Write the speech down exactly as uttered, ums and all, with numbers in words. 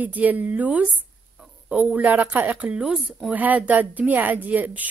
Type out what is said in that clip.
ديال اللوز ولا رقائق اللوز، وهذا الدميعه ديال.